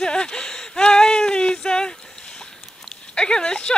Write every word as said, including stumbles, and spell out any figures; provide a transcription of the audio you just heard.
Hi, Lisa. Okay, let's try.